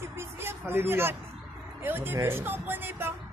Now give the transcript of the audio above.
Tu puisses vivre mon Alléluia. Miracle. Et au début, je ne comprenais pas.